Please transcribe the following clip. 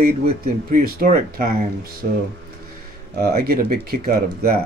With in prehistoric times. So I get a big kick out of that.